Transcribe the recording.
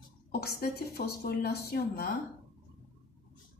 Oksidatif fosforilasyonla.